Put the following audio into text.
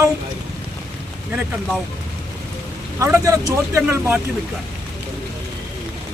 ഇങ്ങനെയൊക്കെ ഉണ്ടാവും. അവിടെ ചില ചോദ്യങ്ങൾ ബാക്കി നിൽക്കുകയാണ്.